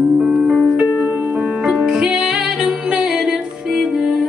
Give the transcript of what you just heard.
Pecché nun me ne fido.